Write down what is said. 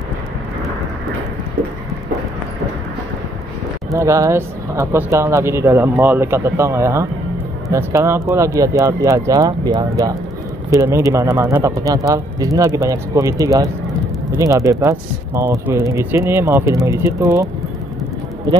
Nah guys, aku sekarang lagi di dalam mall Likoteng ya. Dan sekarang aku lagi hati-hati aja biar nggak filming di mana-mana, takutnya ntar di sini lagi banyak security guys. Jadi nggak bebas mau filming di sini, mau filming di situ. Jadi